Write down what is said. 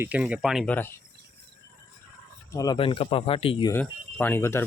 કેમ કે પાણી ભરાય. ઓલા ભાઈને કપા ફાટી ગયો છે, પાણી વધારે.